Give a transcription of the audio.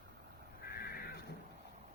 (no speech)